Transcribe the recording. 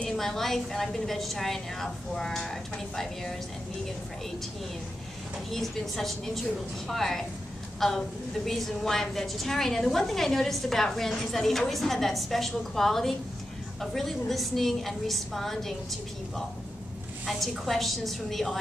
In my life, and I've been a vegetarian now for 25 years and vegan for 18, and he's been such an integral part of the reason why I'm vegetarian. And the one thing I noticed about Rynn is that he always had that special quality of really listening and responding to people and to questions from the audience.